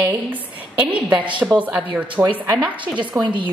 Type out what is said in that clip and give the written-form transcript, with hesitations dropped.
Eggs, any vegetables of your choice. I'm actually just going to